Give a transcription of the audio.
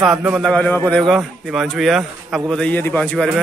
साथ में बंदा का आपको देगा दीपांशु भैया, आपको बताइए दीपांशु के बारे में।